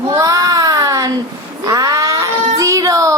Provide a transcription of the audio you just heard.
1 0।